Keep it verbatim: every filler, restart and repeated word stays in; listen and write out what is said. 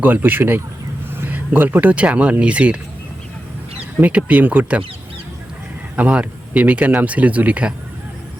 গল্প শোনাই। গল্পটা হচ্ছে আমার নিজের। আমি একটা প্রেম করতাম। আমার প্রেমিকার নাম ছিল জুলিখা।